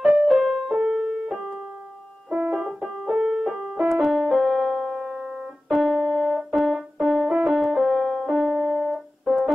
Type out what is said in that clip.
(no speech)